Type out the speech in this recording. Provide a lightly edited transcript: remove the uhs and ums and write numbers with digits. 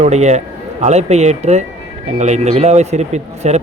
உடைய அழைப்பை ஏற்று எங்களை இந்த விழாவை.